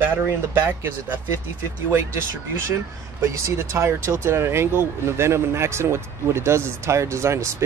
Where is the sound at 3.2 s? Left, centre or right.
Right.